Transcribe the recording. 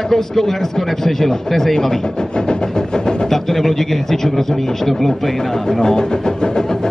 Rakousko-Uhersko nepřežilo, to je zajímavý. Tak to nebylo díky hasičům, rozumíš, to bylo úplně jinak, no.